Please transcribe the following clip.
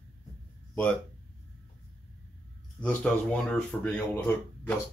But this does wonders for being able to hook